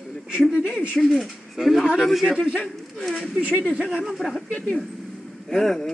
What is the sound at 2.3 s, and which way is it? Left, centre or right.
Speech, centre.